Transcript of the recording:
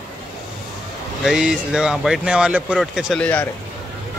गई देखो, बैठने वाले पूरे उठ के चले जा रहे।